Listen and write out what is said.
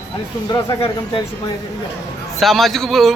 आणि सुंदर असा कार्यक्रम त्या दिवशी पण या ठिकाणी घेतला. सामाजिक.